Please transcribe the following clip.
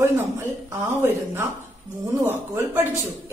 അപ്പോൾ നമ്മൾ ആ വരുന്ന 3 വാക്കുകൾ പഠിച്ചു.